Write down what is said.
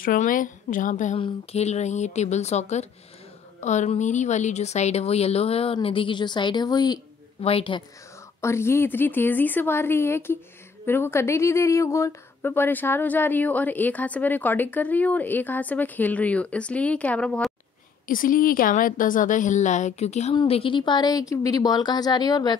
में जहाँ पे हम खेल रहे हैं टेबल सॉकर, और मेरी वाली जो साइड है वो येलो है और निधि की जो साइड है वो वाइट है। और ये इतनी तेज़ी से मार रही है कि मेरे को करने नहीं दे रही है गोल। मैं परेशान हो जा रही हूँ और एक हाथ से मैं रिकॉर्डिंग कर रही हूँ और एक हाथ से मैं खेल रही हूँ, इसलिए ये कैमरा इतना ज़्यादा हिल रहा है क्योंकि हम देख ही नहीं पा रहे हैं कि मेरी बॉल कहाँ जा रही है और मैं।